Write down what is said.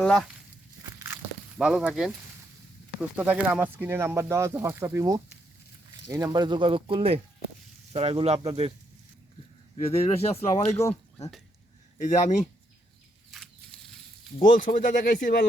আল্লাহ ভালো থাকেন, সুস্থ থাকেন। আমার স্ক্রিনে নাম্বার দেওয়া আছে, হোয়াটসঅ্যাপ, ইমো, এই নাম্বারে যোগাযোগ করলে চারাগুলো আপনাদের। প্রিয় দেশবাসী, আসসালামু আলাইকুম। হ্যাঁ, এই যে আমি গোল ছবিটা দেখাইছি, এবার।